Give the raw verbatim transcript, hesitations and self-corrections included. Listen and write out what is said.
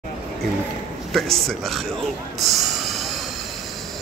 עם פסל החירות.